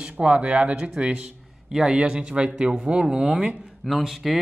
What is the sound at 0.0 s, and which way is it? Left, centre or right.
Speech, right.